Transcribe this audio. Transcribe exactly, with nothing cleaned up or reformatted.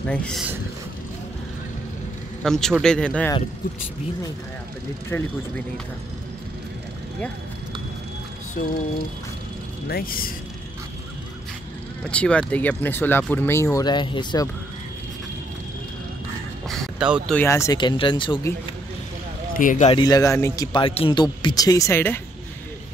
Nice. हम छोटे थे ना यार, कुछ भी नहीं था यहाँ पे, लिटरली कुछ भी नहीं था। या सो नाइस, अच्छी बात है कि अपने सोलापुर में ही हो रहा है ये सब। बताओ तो यहाँ से एक एंट्रेंस होगी, ठीक है, गाड़ी लगाने की पार्किंग तो पीछे ही साइड है।